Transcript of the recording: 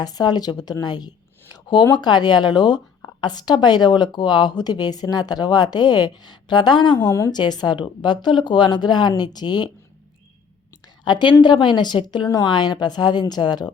శాస్త్రాలు చెబుతున్నాయి. హోమ కార్యాలలో అష్టభైరవులకు ఆహుతి వేసిన తర్వాతే ప్రధాన హోమం చేస్తారు. భక్తులకు అనుగ్రహాన్నిచ్చి అతీంద్రమైన శక్తులను ఆయన ప్రసాదించారు.